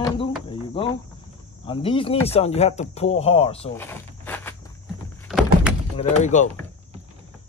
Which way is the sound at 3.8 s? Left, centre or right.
Centre.